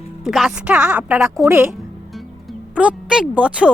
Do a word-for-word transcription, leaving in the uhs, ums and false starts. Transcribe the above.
গাছটা আপনারা করে প্রত্যেক বছর।